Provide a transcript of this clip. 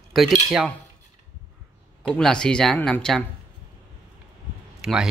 Cây tiếp theo cũng là xi dáng 500. Ngoại.